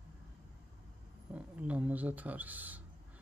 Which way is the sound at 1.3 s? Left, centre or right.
Centre.